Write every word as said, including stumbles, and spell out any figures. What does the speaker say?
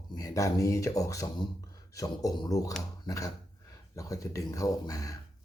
เนี่ยด้านนี้จะออกสองสององค์ลูกเขานะครับ เราก็จะดึงเขาออกมา